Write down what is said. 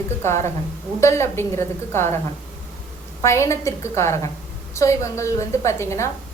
காரகன், உடல் அப்படிங்கிறதுக்கு காரகன், பயணத்திற்கு காரகன். ஸோ இவங்கள் வந்து பார்த்திங்கன்னா